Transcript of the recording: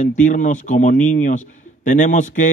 Sentirnos como niños. Tenemos que